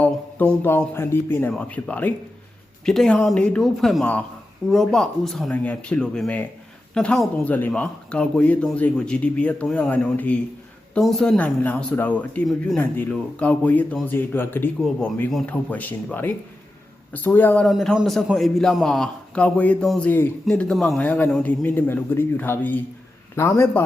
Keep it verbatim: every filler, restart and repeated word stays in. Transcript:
သုံးသောင်းဖန်တီးပေးနိုင်မှာဖြစ်ပါတယ်။ဗြိတိန်ဟာနေတိုးဖွဲ့မှာဥရောပဦးဆောင်နိုင်ငံဖြစ်လိုပေမဲ့နှစ်ထောင့်သုံးဆယ့်လေးမှာကာကွယ်ရေးအသုံးစရိတ်ကို G D P ရဲ့သုံးရာခိုင်နှုန်းအထိသုံးစွဲနိုင်မလားဆိုတာကိုအတည်မပြုနိုင်သေးလို့ကာကွယ်ရေးအသုံးစရိတ်အတွက်ကတိကဝတ်ပေါ်မေးခွန်းထုတ်ဖွယ်ရှိနေပါတယ်။အစိုးရကတော့နှစ်ထောင့်နှစ်ဆယ့်ခုနစ်ဧပြီလမှာကာကွယ်ရေးအသုံးစရိတ်နှစ်ဒသမငါးရာခိုင်နှုန်းအထိမြှင့်တင်မယ်လို့ကတိပြုထားပြီးလာမယ့်ပါ